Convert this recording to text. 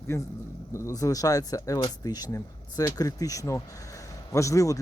Він залишається еластичним. Це критично важливо.